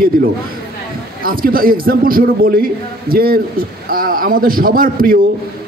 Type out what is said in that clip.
দিল। আজকে তো এক্সাম্পল স্বরূপ বলি যে আমাদের সবার প্রিয়।